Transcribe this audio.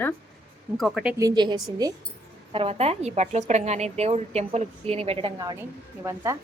ఇంకొకటే clean చేసేసింది. తర్వాత ఈ బట్టలు ఉతకడం కానీ, దేవుడు టెంపుల్ క్లీన్ పెట్టడం కానీ ఇవంతా.